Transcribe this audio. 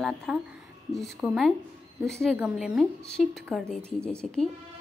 था जिसको मैं दूसरे गमले में शिफ्ट कर दी थी, जैसे कि।